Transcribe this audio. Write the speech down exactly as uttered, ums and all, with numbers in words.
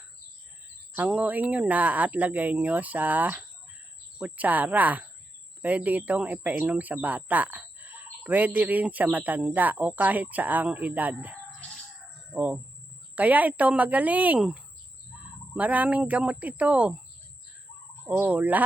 Hanguin nyo na at lagay nyo sa kutsara. Pwede itong ipainom sa bata. Pwede rin sa matanda o kahit saang edad. O. Kaya ito magaling. Maraming gamot ito. O, lahat.